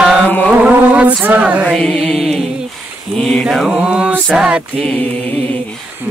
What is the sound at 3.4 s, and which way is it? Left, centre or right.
Mantra, centre.